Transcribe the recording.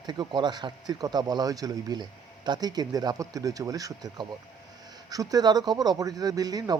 থেকে কড়া শাস্তির কথা বলা হয়েছিল ওই বিলে, তাতেই কেন্দ্রের আপত্তি রয়েছে বলে সূত্রের খবর। সূত্রের আরও খবর, অপরাজিতা বিল নিয়ে।